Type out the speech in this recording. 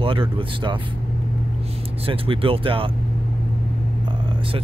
Cluttered with stuff since we built out, since